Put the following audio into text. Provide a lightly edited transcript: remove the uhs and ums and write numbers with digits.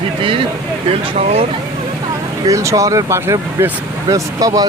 City তেল শহর, তেল শহরের পাশে বেস্তা।